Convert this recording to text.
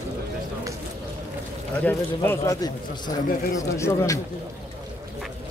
Spas, Adî. Şukran.